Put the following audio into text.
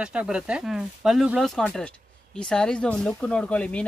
ಬರುತ್ತೆ. ಪಲ್ಲು, blouse contrast. ಈ saris look ನೋಡ್ಕೊಳ್ಳಿ. ಮೀನಾ.